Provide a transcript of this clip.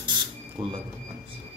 कुल्ला करो पानी से।